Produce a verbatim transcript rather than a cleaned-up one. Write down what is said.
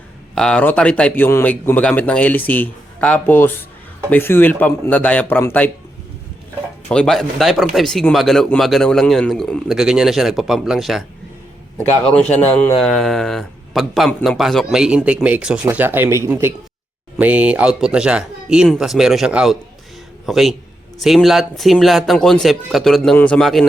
Uh, rotary type yung may gumagamit ng L C. Tapos may fuel pump na diaphragm type. Okay, ba- diaphragm type, sige, gumagalaw, gumagalaw lang yun. Nagaganyan na siya, nagpa-pump lang siya. Nagkakaroon siya ng uh, pag-pump ng pasok. May intake, may exhaust na siya. Ay, may intake, may output na siya. In, tapos meron siyang out. Okay. Same lahat, same lahat ng concept katulad ng sa makina.